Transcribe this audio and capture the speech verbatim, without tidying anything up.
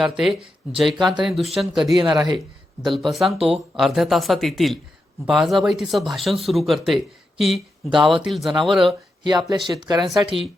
विचारते, जयकांत आणि दुष्यंत कधी येणार आहे? दलपत सांगतो, अर्ध्या तासात येतील. बाळजाबाई तिचं भाषण सुरू करते की गावातील जनावरं ही आपल्या शेतकऱ्यांसाठी.